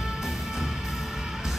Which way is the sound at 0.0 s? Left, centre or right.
Centre.